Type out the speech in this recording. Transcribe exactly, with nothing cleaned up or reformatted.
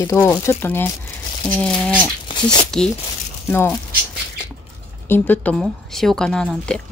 けど、ちょっとね、えー、知識のインプットもしようかななんて。